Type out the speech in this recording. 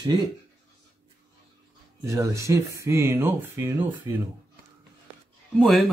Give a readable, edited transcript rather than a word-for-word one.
شي جا داكشي فينو فينو فينو. المهم.